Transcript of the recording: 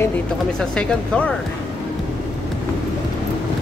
Dito kami sa second floor.